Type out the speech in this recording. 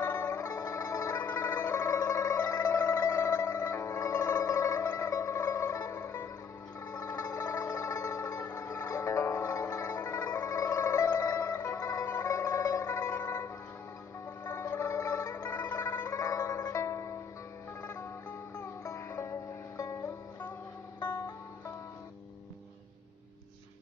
(no speech)